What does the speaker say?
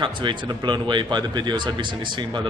Captivated and blown away by the videos I'd recently seen by the